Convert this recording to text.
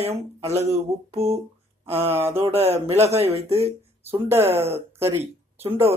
அல்லது உப்பு, அதோட மிளகாய் வைத்து சுண்ட கறி சுண்ட.